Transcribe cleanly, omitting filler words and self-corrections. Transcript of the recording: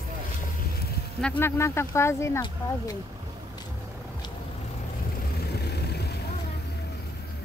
Nak, nak, nak, nak, fazi, nak, fazi.